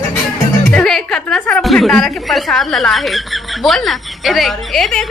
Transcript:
देखो, ये कतना सारा भंडारा के प्रसाद ला लाहे। बोल ना, ए देख, ए देख।